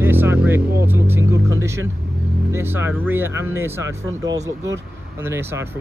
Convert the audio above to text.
Near side rear quarter looks in good condition. Near side rear and near side front doors look good, and the near side front.